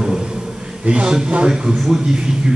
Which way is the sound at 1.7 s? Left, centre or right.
Centre.